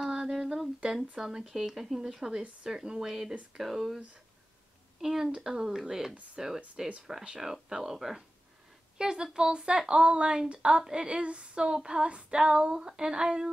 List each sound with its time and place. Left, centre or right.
0.0 s humming: centre
0.8 s female singing: centre
3.5 s speech: centre
5.0 s female singing: centre
10.5 s speech: right
10.8 s female singing: centre